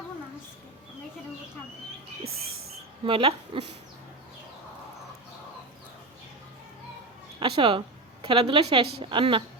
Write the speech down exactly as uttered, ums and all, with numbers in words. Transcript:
না আজকে আমরা এখানে থাকবো। ইস, ময়লা। আসো, খেলাধুলা শেষ, আর না।